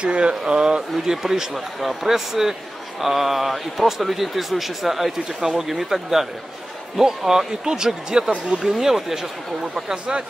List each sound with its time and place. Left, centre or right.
0.0 s a man's voice: right; by 9.2 s centre